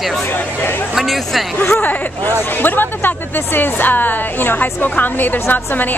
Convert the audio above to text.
My new thing. Right. What about the fact that this is, you know, high school comedy? There's not so many